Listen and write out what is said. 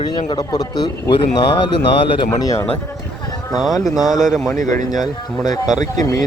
വിഴിഞ്ഞം കടപ്പുറത്ത് ഒരു 4-4:30 മണിയാണ്. 4-4:30 മണി കഴിഞ്ഞാൽ നമ്മുടെ കറിക്ക് മീൻ.